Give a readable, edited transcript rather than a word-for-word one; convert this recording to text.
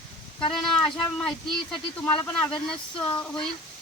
कारण अशा माहितीसाठी तुम्हाला पण अवेअरनेस होईल.